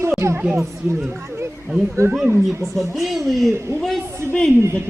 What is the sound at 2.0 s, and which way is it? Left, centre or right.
Speech, right.